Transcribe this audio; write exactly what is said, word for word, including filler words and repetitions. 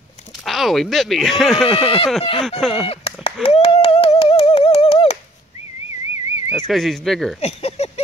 Oh, he bit me. That's because he's bigger.